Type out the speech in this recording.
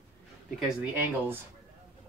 because of the angles.